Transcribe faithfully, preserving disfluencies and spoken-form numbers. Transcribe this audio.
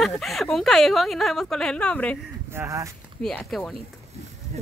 Un callejón y no sabemos cuál es el nombre. Ajá. Mira, qué bonito.